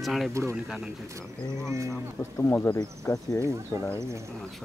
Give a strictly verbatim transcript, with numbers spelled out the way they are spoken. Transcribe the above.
चाँडै बुढो हुने कारण चाहिँ त्यो हो। ए कस्तो मजाले एक्कासी है उसोलाई है।